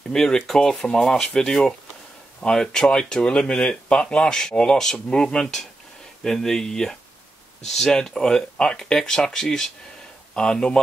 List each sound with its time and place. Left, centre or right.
0.1 s speech: centre